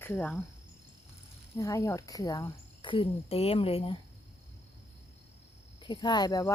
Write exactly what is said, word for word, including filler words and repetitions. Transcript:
เขือง นะคะยอดเขืองขึ้นเต็มเลยนะ คล้ายๆแบบว่า